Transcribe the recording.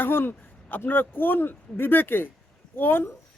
এখন আপনারা কোন বিবেকে, কোন